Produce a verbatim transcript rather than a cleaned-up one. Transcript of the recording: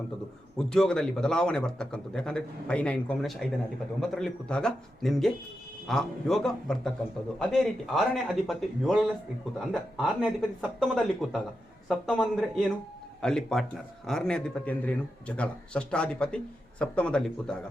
ಉದ್ಯೋಗದಲ್ಲಿ ಬದಲಾವಣೆ ಬರ್ತಕ್ಕಂಥದ್ದು. ಯಾಕಂದರೆ five nine combination, ಐದನೇ ಅಧಿಪತಿ ಒಂಬತ್ತರಲ್ಲಿ ಕೂತಾಗ ನಿಮಗೆ ಆ ಯೋಗ ಬರ್ತಕ್ಕಂಥದ್ದು. ಅದೇ ರೀತಿ ಆರನೇ ಅಧಿಪತಿ ಏಳರಲ್ಲಿ ಕೂತ, ಅಂದರೆ ಆರನೇ ಅಧಿಪತಿ ಸಪ್ತಮದಲ್ಲಿ ಕೂತಾಗ, ಸಪ್ತಮ ಅಂದರೆ ಏನು? ಅಲ್ಲಿ ಪಾರ್ಟ್ನರ್. ಆರನೇ ಅಧಿಪತಿ ಅಂದ್ರೆ ಏನು? ಜಗಳ. ಷಷ್ಠಾಧಿಪತಿ ಸಪ್ತಮದಲ್ಲಿ ಕೂತಾಗ.